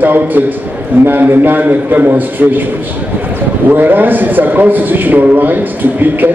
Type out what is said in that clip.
Touted Nane Nane demonstrations. Whereas it's a constitutional right to picket.